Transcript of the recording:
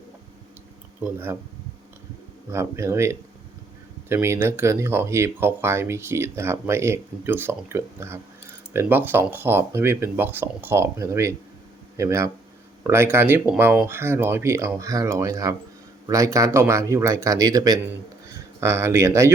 ดูนะครับ นะครับเห็นไหมพี่ จะมีเนื้อเกินที่หอหีบคอควายมีขีดนะครับ ไม้เอกเป็นจุด2จุดนะครับ เป็นบล็อก2ขอบพี่เป็นบล็อก2ขอบเห็นไหมพี่ เห็นไหมครับ รายการนี้ผมเอา500พี่เอา500นะครับ รายการต่อมาพี่รายการนี้จะเป็น เหรียญอายุ